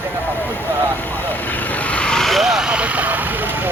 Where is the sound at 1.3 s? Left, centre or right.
Left.